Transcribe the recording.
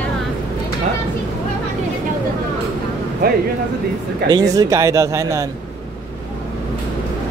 啊？可以，因为它是临时改。临时改的才能。